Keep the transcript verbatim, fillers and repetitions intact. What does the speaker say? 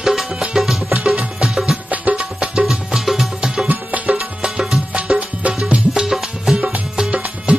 (no speech)